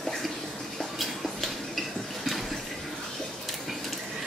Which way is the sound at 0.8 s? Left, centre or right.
Centre.